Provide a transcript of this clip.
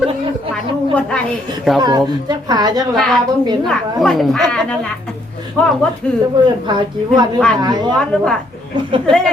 ผ้านุ่งบ่ได้ ครับผม จักผาจักละว่าบ่เป็น ผ้าถุงอะโอ้ยผ้านั่นล่ะห้องว่าถือ จะเบิ่นผาจีวรหรือ ผ้าจีวรหรือเปล่าเลย